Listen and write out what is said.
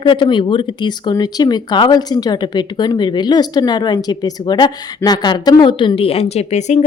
క్రితం ఈ ఊరికి తీసుకొని వచ్చి మీకు కావాల్సిన చోట పెట్టుకొని మీరు వెళ్ళి వస్తున్నారు అని చెప్పేసి కూడా నాకు అర్థమవుతుంది అని చెప్పేసి. ఇంకా.